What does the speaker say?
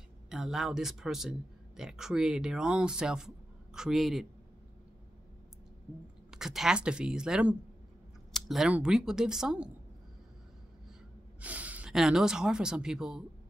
And allow this person that created their own self-created catastrophes, let them reap what they've sown. And I know it's hard for some people.